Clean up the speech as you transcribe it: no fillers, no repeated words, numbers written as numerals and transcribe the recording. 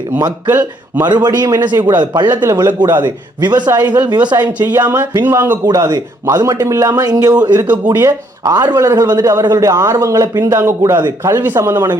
மக்கள் மறுபடியும் என்ன செய்யக்கூடாது, பள்ளத்தில் விழக்கூடாது. விவசாயிகள் விவசாயம் செய்யாம பின்வாங்கக்கூடாது. அது மட்டும் இல்லாம இங்கே இருக்கக்கூடிய ஆர்வலர்கள் வந்துட்டு அவர்களுடைய ஆர்வங்களை பின்தாங்கக்கூடாது. கல்வி சம்பந்தமான.